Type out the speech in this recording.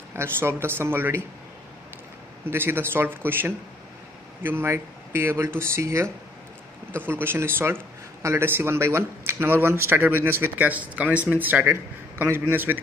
I have solved the sum already. This is the solved question. You might be able to see here the full question is solved. Now let us see one by one. Number 1, started business with cash. Commencement started. Commenced business with